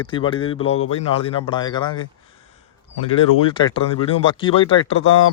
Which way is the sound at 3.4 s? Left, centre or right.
Centre.